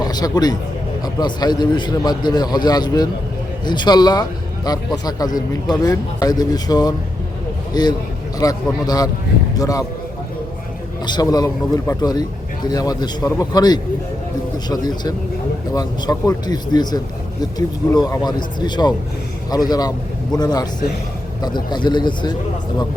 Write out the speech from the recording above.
আশা করি আপনারা সাইদ এভিয়েশনের মাধ্যমে হজে আসবেন, ইনশাল্লাহ তার কথা কাজের মিল পাবেন। সাইদ এভিয়েশন এর আর এক কর্ণধার জনাব আশরাফুল আলম নোবেল পাটোয়ারি, তিনি আমাদের সর্বক্ষণিক দিক দিয়েছেন এবং সকল টিপস দিয়েছেন, যে টিপসগুলো আমার স্ত্রী সহ আরও যারা বোনেরা আসছেন তাদের কাজে লেগেছে এবং।